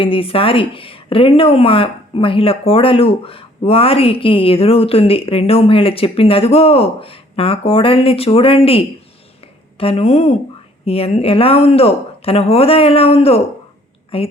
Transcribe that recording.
ఈసారి రెండవ మహిళ కోడలు వారికి ఎదురవుతుంది. రెండవ మహిళ చెప్పింది, అదిగో నా కోడల్ని చూడండి, తను ఎలా ఉందో, తన హోదా ఎలా ఉందో.